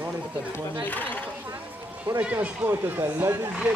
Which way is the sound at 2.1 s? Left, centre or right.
Right.